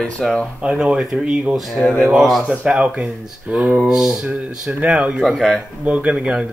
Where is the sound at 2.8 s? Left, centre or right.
Right.